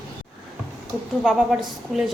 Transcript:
কুট্টুর বাবা আবার স্কুলে।